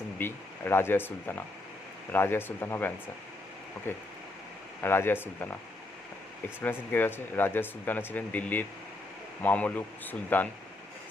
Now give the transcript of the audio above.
B, Razia Sultana. Razia Sultana হবে answer. ওকে, Razia Sultana. Explanation কী আছে? রাজিয়া সুলতানা ছিলেন দিল্লির মামলুক সুলতান।